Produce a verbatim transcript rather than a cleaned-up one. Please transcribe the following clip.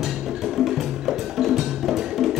(no speech)